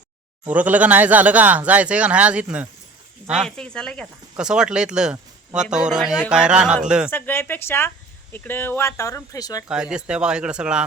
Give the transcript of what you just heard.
उरकलं का नाही, झालं का, जायचंय का नाही आज इथनं? जायचं की, चला की आता. कसं वाटलं इथलं वातावरण हे काय रानातलं? सगळ्यापेक्षा इकडे वातावरण फ्रेश वाटतं. काय दिसतंय बघा इकडं सगळं.